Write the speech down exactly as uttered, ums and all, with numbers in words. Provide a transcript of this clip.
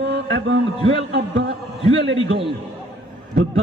এবং Jewel of the jewellery goal.